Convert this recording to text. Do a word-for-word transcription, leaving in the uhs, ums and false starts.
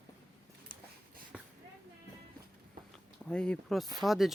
Ay burası sadece.